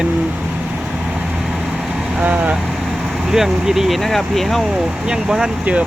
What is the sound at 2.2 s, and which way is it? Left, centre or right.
Speech, right.